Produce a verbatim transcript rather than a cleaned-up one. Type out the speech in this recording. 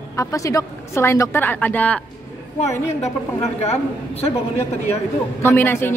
Apa sih, Dok? Selain dokter ada Wah, ini yang dapat penghargaan, saya baru lihat tadi ya, itu nominasinya.